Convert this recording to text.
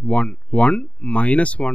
1 1 -1.